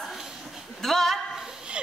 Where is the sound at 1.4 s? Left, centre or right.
Centre.